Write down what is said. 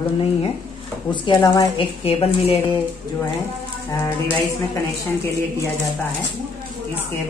नहीं है। उसके अलावा एक केबल मिलेगा जो है डिवाइस में कनेक्शन के लिए किया जाता है। इस केबल।